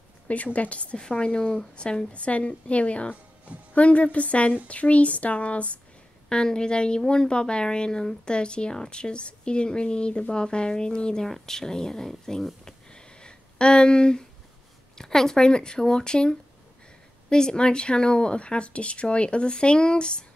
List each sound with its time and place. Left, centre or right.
0.3 s speech: left
6.2 s speech: centre
12.6 s a sound: centre
15.0 s speech: centre